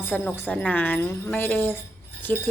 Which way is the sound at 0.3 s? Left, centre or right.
Left.